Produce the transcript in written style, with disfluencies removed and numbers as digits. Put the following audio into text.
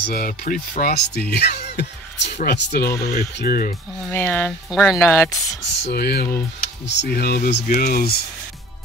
Pretty frosty. It's frosted all the way through. Oh man, we're nuts. So yeah, we'll see how this goes.